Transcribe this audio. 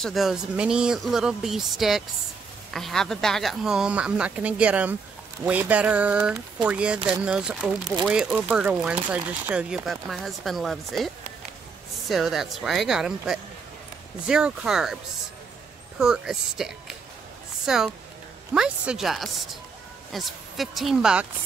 So those mini little bee sticks. I have a bag at home. I'm not going to get them. Way better for you than those Oh Boy Oberta ones I just showed you, but my husband loves it. So that's why I got them. But zero carbs per a stick. So my suggest is 15 bucks.